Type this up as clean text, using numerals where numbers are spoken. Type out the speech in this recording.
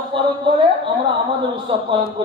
পালন করে, আমরা আমাদের উৎসব পালন করি।